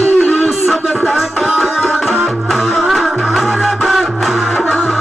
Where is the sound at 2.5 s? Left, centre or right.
Centre.